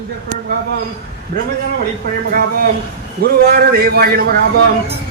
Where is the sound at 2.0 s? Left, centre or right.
Right.